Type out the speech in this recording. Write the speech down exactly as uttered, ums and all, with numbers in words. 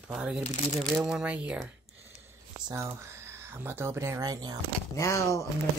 Probably gonna be doing the real one right here. So I'm about to open it right now. Now I'm gonna